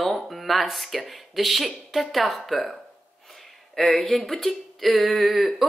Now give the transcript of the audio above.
Masque de chez Tata Harper. Il y a une boutique.